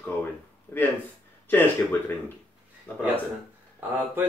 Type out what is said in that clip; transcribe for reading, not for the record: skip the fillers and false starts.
Szkoły, więc ciężkie były treningi. Naprawdę. Jasne. A powiedz